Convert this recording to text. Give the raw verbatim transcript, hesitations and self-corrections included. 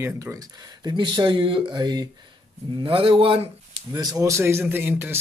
Drawings. Let me show you a, another one. This also isn't the entrance.